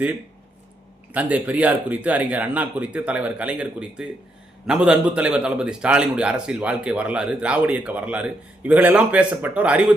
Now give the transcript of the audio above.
தந்தை பெரியார் குறித்து, அறிஞர் அண்ணா குறித்து, தலைவர் கலைஞர் குறித்து, நமது அன்பு தலைவர் தளபதி ஸ்டாலினுடைய அரசியல் வாழ்க்கை வரலாறு, திராவிட இயக்க வரலாறு, இவைகளெல்லாம் பேசப்பட்ட ஒரு அறிவு.